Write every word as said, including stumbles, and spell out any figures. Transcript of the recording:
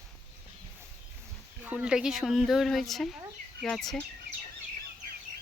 ফুলটা কি সুন্দর হয়েছে গাছে।